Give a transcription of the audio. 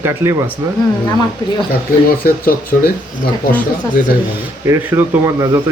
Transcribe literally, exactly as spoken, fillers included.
কাটলি মাছ না? হুম, আমার প্রিয়। কাটলি মাছের চচ্চড়ি বা কষা যেটাই বলে। এটা শুধু তোমার না, যত।